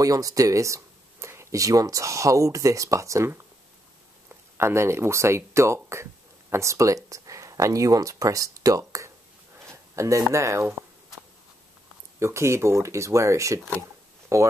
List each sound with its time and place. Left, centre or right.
0.0 s speech: right
4.6 s speech: right
9.7 s a sound: right
10.3 s speech: right
12.2 s speech: right